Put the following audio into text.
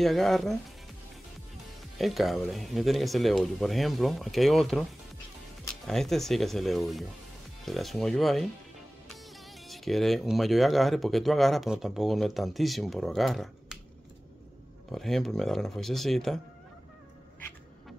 Y agarra el cable. No tiene que hacerle hoyo. Por ejemplo, aquí hay otro. A este sí que hacerle hoyo. Se le hace un hoyo ahí. Si quiere un mayor agarre, porque tú agarras, pero tampoco no es tantísimo, pero agarra. Por ejemplo, me da una fuercecita.